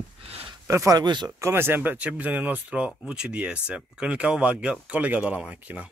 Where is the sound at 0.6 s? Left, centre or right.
Right.